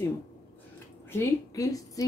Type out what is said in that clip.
Riquísimo.